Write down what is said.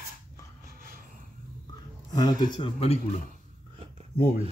Ah, esta es la película. Móvil.